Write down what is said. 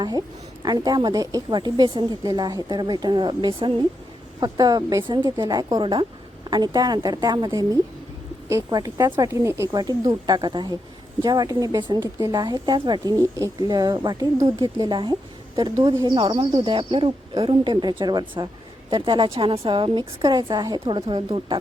आहे आणि त्यामध्ये एक वाटी बेसन घेतलेलं आहे. तर बेसन मी फक्त बेसन घेतलेला आहे कोरडा आणि त्यानंतर त्यामध्ये मी एक वाटी, त्याच वाटीने एक वाटी दूध टाकत आहे. ज्या वाटीने बेसन घेतलेलं आहे त्याच वाटीने एक वाटी दूध घेतलेलं आहे. तर दूध हे नॉर्मल दूध आहे आपलं रूम टेम्परेचरवरचं. तर त्याला छान असं मिक्स करायचं आहे, थोडं थोडं दूध टाक.